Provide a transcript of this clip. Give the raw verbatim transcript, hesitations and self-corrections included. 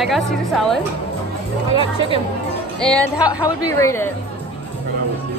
I got Caesar salad. I got chicken. And how, how would we rate it?